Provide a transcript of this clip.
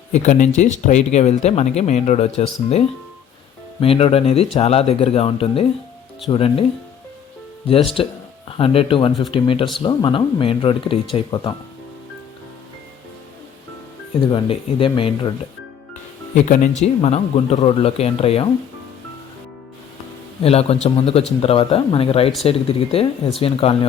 ఇక్కడ నుంచి స్ట్రైట్గా వెళ్తే మనకి మెయిన్ రోడ్ వచ్చేస్తుంది. మెయిన్ రోడ్ అనేది చాలా దగ్గరగా ఉంటుంది. చూడండి, జస్ట్ 100 to 150 మీటర్స్లో మనం మెయిన్ రోడ్కి రీచ్ అయిపోతాం. ఇదిగోండి, ఇదే మెయిన్ రోడ్. ఇక్కడ నుంచి మనం గుంటూరు రోడ్లోకి ఎంటర్ అయ్యాం. ఇలా కొంచెం ముందుకు వచ్చిన తర్వాత మనకి రైట్ సైడ్కి తిరిగితే ఎస్విఎన్ కాలనీ.